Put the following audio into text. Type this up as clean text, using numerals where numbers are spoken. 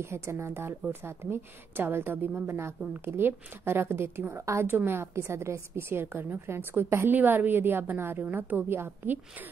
है चना दाल और साथ में चावल। तो अभी मैं बना के उनके लिए रख देती हूँ। और आज जो मैं आपके साथ रेसिपी शेयर कर रही हूँ फ्रेंड्स, कोई पहली बार भी यदि आप बना रहे हो ना तो भी आपकी